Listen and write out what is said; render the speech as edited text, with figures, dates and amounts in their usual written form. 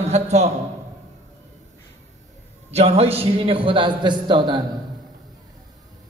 حتی جانهای شیرین خود از دست دادن.